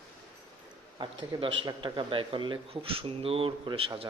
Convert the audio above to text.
8 থেকে 10 লাখ টাকা ব্যয় করলে খুব সুন্দর করে সাজানো।